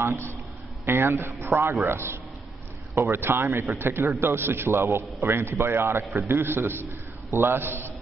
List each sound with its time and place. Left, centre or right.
0.0 s a man's voice: right